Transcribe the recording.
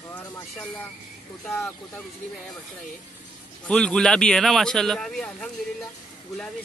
और माशाल्लाह कोटा कोटा गुजरी में है बछड़ा ये। फुल गुलाबी है ना माशाल्लाह। गुलाबी अल्हम्दुलिल्लाह गुलाबी।